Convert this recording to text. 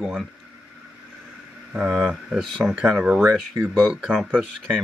One. It's some kind of a rescue boat compass. Came